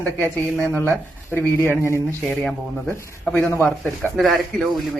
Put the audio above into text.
എന്തൊക്കെയാണ് ചെയ്യുന്നതെന്നുള്ള ഒരു വീഡിയോ ആണ് ഞാൻ ഇന്ന് ഷെയർ ചെയ്യാൻ പോകുന്നത്. അപ്പോൾ ഇതൊന്ന് വറുത്തെടുക്കാം. ഇതൊരു 1/2 കിലോ ഉലുവ.